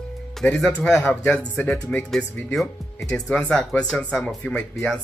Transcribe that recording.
The reason to why I have just decided to make this video, it is to answer a question some of you might be